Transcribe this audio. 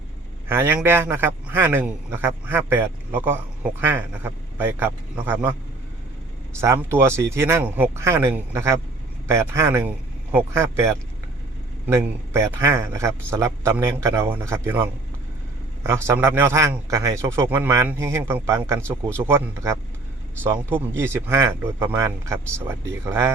หายังได้นะครับ51นะครับ58แล้วก็65นะครับไปกลับนะครับเนาะ3ตัว4ที่นั่ง651นะครับ851 658 185นะครับสลับตำแหน่งกันเอานะครับพี่น้อง เอาสำหรับแนวทางก็ให้โชคๆมันๆเฮงๆปังๆกันสุขุสุขคนนะครับ2ทุ่ม25โดยประมาณครับ สวัสดีครับ